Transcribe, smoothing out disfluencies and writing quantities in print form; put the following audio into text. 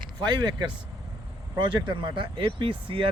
5 acres project అనమాట. APCR.